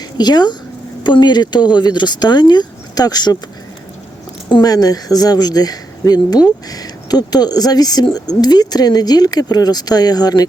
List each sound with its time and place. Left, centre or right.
0.2 s speech: left
4.6 s speech: left